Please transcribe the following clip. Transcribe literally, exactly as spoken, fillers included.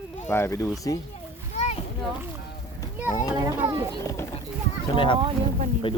ไปไปดูซิ โอ้ อะไรนะคะพี่ ใช่ไหมครับ อ๋อเลี้ยงปลานิล ไปดู